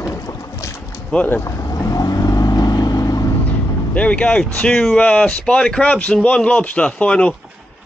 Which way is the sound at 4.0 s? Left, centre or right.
Left.